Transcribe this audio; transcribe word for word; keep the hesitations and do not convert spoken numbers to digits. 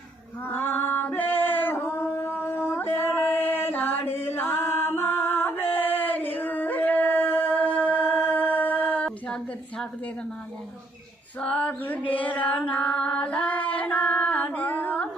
हाँ बे हूँ तेरे लाडला मां बेलियो। साग साग तेरा नां लैना। साग तेरा नां लैना।